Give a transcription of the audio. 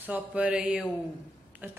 Só para eu